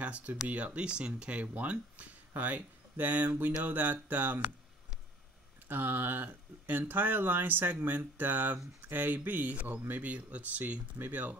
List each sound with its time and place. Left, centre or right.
0.0 s speech: right
0.7 s speech: right
5.7 s speech: right